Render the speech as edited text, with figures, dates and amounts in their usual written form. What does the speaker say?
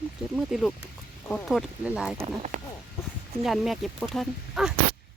เก็บมือติลูกขอโทษหลายๆกันนะ ยันแม่เก็บบ่ทัน